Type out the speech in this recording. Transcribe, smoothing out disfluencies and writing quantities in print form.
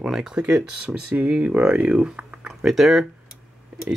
When I click it, let me see, where are you? Right there. You